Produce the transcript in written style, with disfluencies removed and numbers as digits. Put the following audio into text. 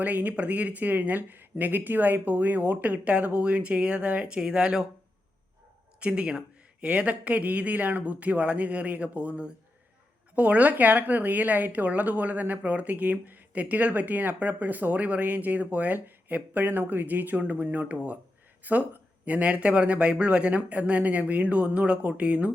ഇനി പ്രതികരിച്ചു കഴിഞ്ഞാൽ നെഗറ്റീവായി പോവുകയും വോട്ട് കിട്ടാതെ പോവുകയും ചെയ്താലോ? ചിന്തിക്കണം. ഏതൊക്കെ രീതിയിലാണ് ബുദ്ധി വളഞ്ഞു കയറിയൊക്കെ പോകുന്നത്. അപ്പോൾ ഉള്ള ക്യാരക്ടർ റിയലായിട്ട് ഉള്ളതുപോലെ തന്നെ പ്രവർത്തിക്കുകയും തെറ്റുകൾ പറ്റിയാൽ അപ്പോഴപ്പോഴും സോറി പറയുകയും ചെയ്ത് പോയാൽ എപ്പോഴും നമുക്ക് വിജയിച്ചുകൊണ്ട് മുന്നോട്ട് പോകാം. സോ ഞാൻ നേരത്തെ പറഞ്ഞ ബൈബിൾ വചനം എന്ന് തന്നെ ഞാൻ വീണ്ടും ഒന്നുകൂടെ കോട്ട് ചെയ്യുന്നു.